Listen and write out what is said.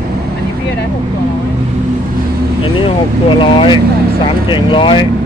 อันนี้พี่ได้6 ตัว 100 อันนี้6 ตัว 100 3 เข่ง 100